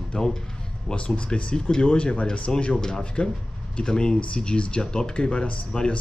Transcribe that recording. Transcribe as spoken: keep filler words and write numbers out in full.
Então, o assunto específico de hoje é variação geográfica, que também se diz diatópica e variação.